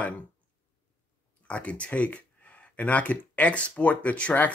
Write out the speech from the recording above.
I can take and I can export the track.